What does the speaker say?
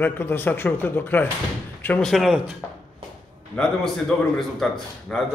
Rekao da sačuvate do kraja. Čemu se nadate? Nadamo se dobrom rezultatu.